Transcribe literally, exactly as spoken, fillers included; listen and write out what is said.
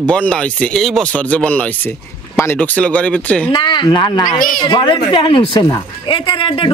বন্যা হয়েছে এই বছর যে বন্যা হয়েছে, পানি ঢুকছিল ঘরের ভিতরে? না না, ঘরের ভিতরে হানি হচ্ছে না।